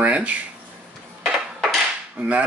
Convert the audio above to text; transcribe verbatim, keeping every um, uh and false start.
Ranch. And that